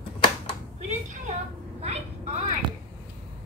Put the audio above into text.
불을 켜요. Lights on.